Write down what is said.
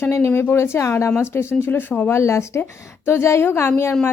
নেমে পড়েছে, আর আমার স্টেশন ছিল সবার লাস্টে। তো যাই হোক, আমি আর মা।